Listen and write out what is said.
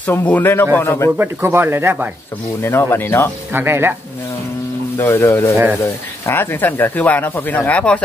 ສົມບູນເລີຍເນາະພໍ່ເນາະ. ສົມບູນເບິດຄູ່ບ່ອນເລີຍໄດ້ບາດ. ສົມບູນເລີຍເນາະ ບາດນີ້ເນາະ. ຄັກໄດ້ແລ້ວ. ໂດຍ ໂດຍ ໂດຍ ໂດຍ ຈັ່ງຊັ້ນກໍຄືວ່າເນາະ ພໍ່ພີ່ນ້ອງ ພໍ